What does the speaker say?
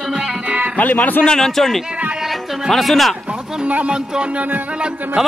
మళ్ళీ మనసున్నా మంచోడిని, మనసున్నా. మనసున్న మంచోడిని నేను లక్ష్మి.